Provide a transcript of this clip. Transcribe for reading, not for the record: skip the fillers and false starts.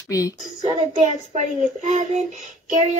Be. Is at a dance party with Evan, Gary.